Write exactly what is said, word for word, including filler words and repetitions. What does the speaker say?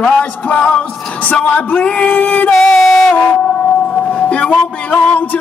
Eyes closed, so I bleed. Oh, it won't be long till.